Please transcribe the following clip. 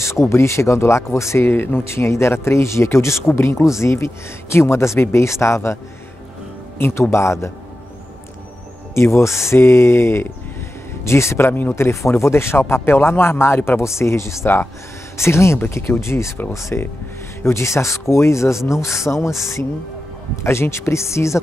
Descobri chegando lá que você não tinha ido, era 3 dias, que eu descobri inclusive que uma das bebês estava entubada. E você disse para mim no telefone: eu vou deixar o papel lá no armário para você registrar. Você lembra o que eu disse para você? Eu disse: as coisas não são assim. A gente precisa